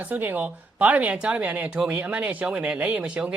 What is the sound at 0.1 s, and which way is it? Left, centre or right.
Speech, right.